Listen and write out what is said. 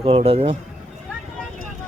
కూడదు.